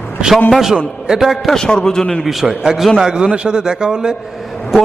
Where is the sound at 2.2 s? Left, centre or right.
Centre.